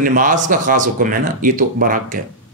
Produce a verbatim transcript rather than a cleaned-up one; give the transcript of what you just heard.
नमाज का ख़ास हुक्म है ना, ये तो बरहक है।